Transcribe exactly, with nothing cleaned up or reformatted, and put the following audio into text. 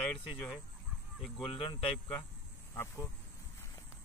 Side से जो है एक गोल्डन टाइप का आपको।